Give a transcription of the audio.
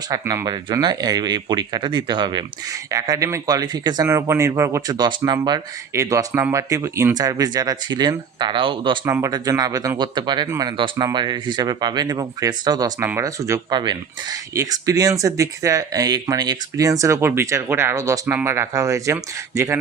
60 নম্বরের জন্য এই পরীক্ষাটা দিতে হবে। একাডেমিক কোয়ালিফিকেশানের উপর নির্ভর করছে 10 নাম্বার। এই 10 নাম্বারটি ইন সার্ভিস যারা ছিলেন তারাও 10 নম্বরের জন্য আবেদন করতে পারেন, মানে 10 নম্বরের হিসাবে পাবেন এবং ফ্রেশরাও 10 নম্বরের সুযোগ পাবেন। এক্সপিরিয়েন্সের দিক থেকে, মানে এক্সপিরিয়েন্সের ওপর বিচার করে আরও 10 নাম্বার রাখা হয়েছে, যেখানে।